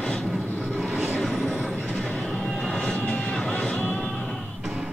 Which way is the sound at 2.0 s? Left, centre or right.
Centre.